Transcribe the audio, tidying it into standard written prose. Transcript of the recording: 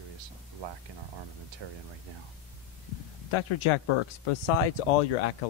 Serious lack in our armamentarium right now. Dr. Jack Birx, besides all your accolades,